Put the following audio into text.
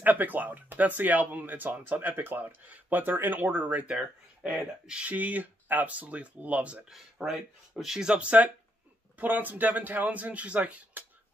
Epicloud. That's the album it's on. It's on Epicloud. But they're in order right there. And she absolutely loves it, right? When she's upset, put on some Devin Townsend. She's like,